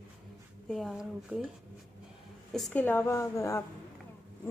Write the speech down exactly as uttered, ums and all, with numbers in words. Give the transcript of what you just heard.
तैयार हो गई। इसके अलावा अगर आप।